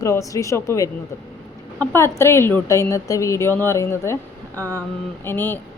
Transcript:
Grocery shop വരുന്നത്. അപ്പോൾ അത്രയേ ഉള്ളൂ കേട്ടോ ഇന്നത്തെ വീഡിയോ എന്ന് പറയുന്നത്. ഇനി.